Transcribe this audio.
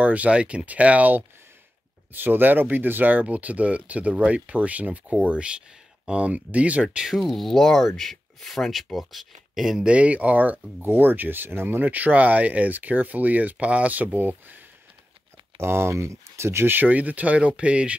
As I can tell. So that'll be desirable to the right person, of course. These are two large French books, and they are gorgeous. And I'm going to try as carefully as possible to just show you the title page.